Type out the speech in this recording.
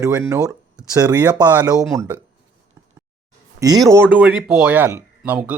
കരുവന്നൂർ ചെറിയ പാലവുമുണ്ട്. ഈ റോഡ് വഴി പോയാൽ നമുക്ക്